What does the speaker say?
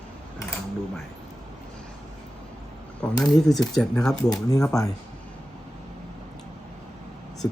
ลองดูใหม่ ก่อนหน้านี้คือ 17 นะครับ บวกนี้เข้าไป